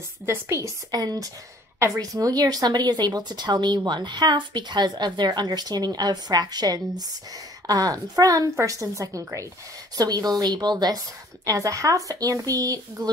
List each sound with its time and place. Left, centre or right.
0.3 s a woman's voice: right
0.9 s a woman's voice: right
9.9 s speech: right
11.4 s speech: right